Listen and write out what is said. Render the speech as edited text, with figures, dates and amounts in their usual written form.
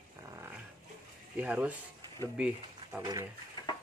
Nah, jadi harus lebih pakunya.